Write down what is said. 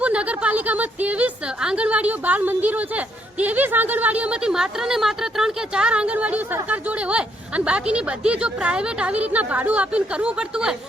નગરપાલિકામાં 23 આંગણવાડીઓ, બાળ મંદિરો છે. 23 આંગણવાડીઓમાંથી માત્ર ને માત્ર 3 કે 4 આંગણવાડીઓ સરકાર જોડે હોય અને બાકીની બધી જો પ્રાઇવેટ આવી રીતના ભાડું આપીને કરવું પડતું હોય.